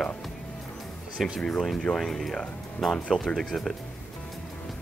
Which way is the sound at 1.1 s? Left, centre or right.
Centre.